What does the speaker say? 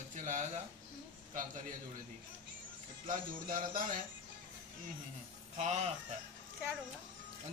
વચ્ચે લાયા હતા કાંકરિયા જોડેથી, એટલા જોરદાર હતા ને. હમ હમ હમ. ખાસ. ક્યાં?